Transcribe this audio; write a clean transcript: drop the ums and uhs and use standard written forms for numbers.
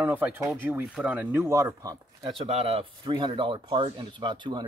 Don't know if I told you, we put on a new water pump. That's about a $300 part, and it's about 200.